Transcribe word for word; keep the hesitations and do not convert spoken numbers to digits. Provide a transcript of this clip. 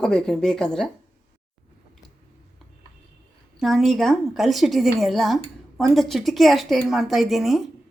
ಬೇಕು ಬೇಕಂದ್ರೆ. ನಾನೀಗ ಕಲಸಿಟ್ಟಿದ್ದೀನಿ ಎಲ್ಲ. ಒಂದು ಚಿಟಿಕೆ ಅಷ್ಟು ಏನು ಮಾಡ್ತಾಯಿದ್ದೀನಿ.